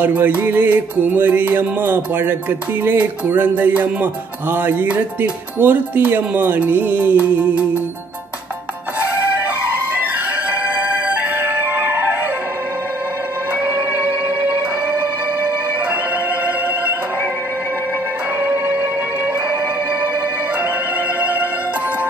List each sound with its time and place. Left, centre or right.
0.0 s music: right
10.8 s music: centre
13.9 s music: centre
21.2 s music: right